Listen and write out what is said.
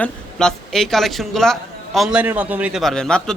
Plus এই কালেকশনগুলো অনলাইনের মাধ্যমে নিতে পারবেন মাত্র।